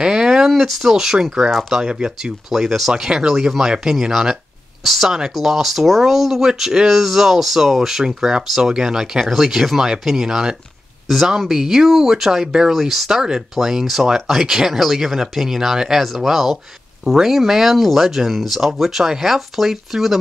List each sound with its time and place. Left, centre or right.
0.0 s a sound: centre
0.5 s speech: centre; by 2.1 s right
2.5 s speech: centre
4.8 s speech: centre